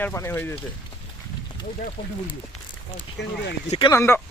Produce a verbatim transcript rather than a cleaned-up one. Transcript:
পানি হয়ে যাচ্ছে। চিকেন অন্ড।